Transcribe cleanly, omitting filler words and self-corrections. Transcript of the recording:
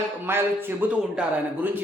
అమ్మాయిలు చెబుతూ ఉంటారు ఆయన గురించి.